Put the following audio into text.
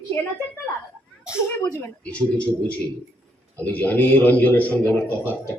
সে নাচের তাল আলাদা, তুমি বুঝবে না। কিছু কিছু বুঝি। আমি জানি রঞ্জনের সঙ্গে আমার তফাৎটা।